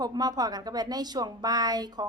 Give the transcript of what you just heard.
พบมาพ้อกันกับแอดในช่วงบ่ายของ